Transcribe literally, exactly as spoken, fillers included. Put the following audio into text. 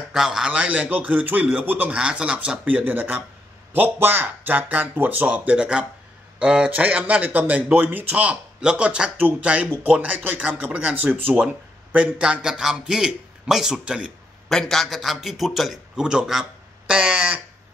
กล่าวหาร้ายแรงก็คือช่วยเหลือผู้ต้องหาสลับสับเปลี่ยนเนี่ยนะครับพบว่าจากการตรวจสอบเนี่ยนะครับ ใช้อำนาจในตำแหน่งโดยมิชอบแล้วก็ชักจูงใจบุคคลให้ถ้อยคำกับพนักงานสืบสวนเป็นการกระทำที่ไม่สุจริตเป็นการกระทำที่ทุจริตคุณผู้ชมครับแต่